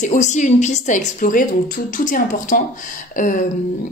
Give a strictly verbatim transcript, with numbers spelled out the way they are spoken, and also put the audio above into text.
C'est aussi une piste à explorer, donc tout, tout est important. Euh,